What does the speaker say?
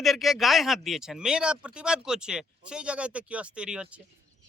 মেয়েদেরকে গায়ে হাত দিয়েছেন, মেয়েরা প্রতিবাদ করছে, সেই জায়গাতে কিয়স তৈরি হচ্ছে।